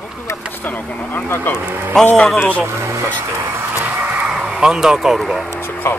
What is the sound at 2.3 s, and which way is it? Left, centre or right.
Speech, left.